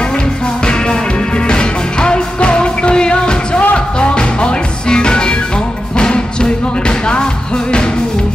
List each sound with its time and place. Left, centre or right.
1.5 s music: left